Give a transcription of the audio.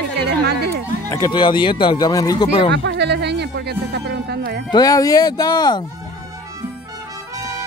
Si querés más, dije. Es que estoy a dieta, está bien rico, pero... sí, Ah, pues se le enseñe porque te está preguntando allá. ¡Estoy a dieta!